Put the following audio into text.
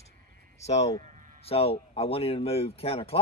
So I want him to move counterclockwise.